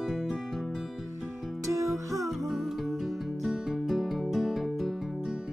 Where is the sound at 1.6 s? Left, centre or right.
Right.